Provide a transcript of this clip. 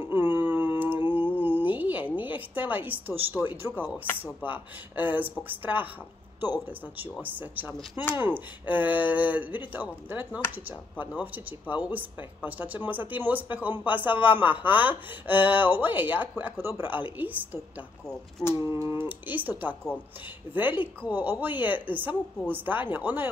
Nije htela isto što i druga osoba zbog straha. To ovdje znači osjećam. Vidite ovo, 9 novčića, pa novčići, pa uspeh, pa šta ćemo sa tim uspehom, pa sa vama, ha? Ovo je jako, jako dobro, ali isto tako, veliko, ovo je samopouzdanje, ona je